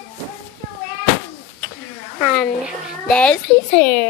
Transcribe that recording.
And there's his hair.